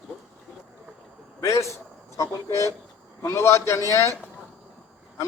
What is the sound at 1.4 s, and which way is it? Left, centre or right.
A man's voice, left.